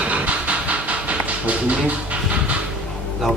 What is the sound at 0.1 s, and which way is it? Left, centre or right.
Train, right.